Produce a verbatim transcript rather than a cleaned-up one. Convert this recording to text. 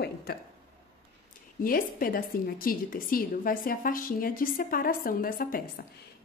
E esse pedacinho aqui de tecido vai ser a faixinha de separação dessa peça.